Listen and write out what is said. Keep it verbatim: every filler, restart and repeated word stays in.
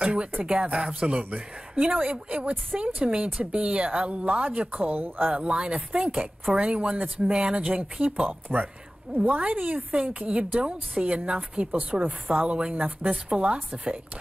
Do it together. Absolutely. You know, it, it would seem to me to be a, a logical uh, line of thinking for anyone that's managing people. Right. Why do you think you don't see enough people sort of following the, this philosophy?